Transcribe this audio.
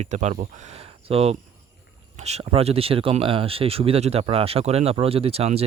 ফিরতে পারবো। তো আপনারা যদি সেরকম সেই সুবিধা যদি আপনারা আশা করেন, আপনারা যদি চান যে।